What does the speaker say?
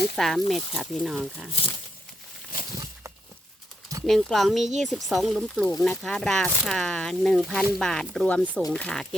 3 เม็ดค่ะพี่น้องค่ะ หนึ่งกล่องมี 22 หลุมปลูกนะคะ ราคา 1,000 บาทรวมส่งค่ะ